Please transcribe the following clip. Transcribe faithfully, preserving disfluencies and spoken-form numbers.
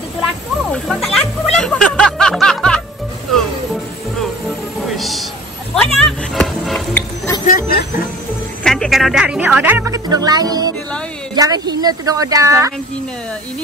Itu laku. Sebab tak laku lah. Oh. Oh. Wish. Oda. Cantik kan Oda hari ni? Oda dah pakai tudung lain. Dia lain. Jangan hina tudung Oda. Jangan hina. Ini.